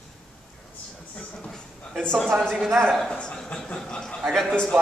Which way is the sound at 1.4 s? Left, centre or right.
Centre.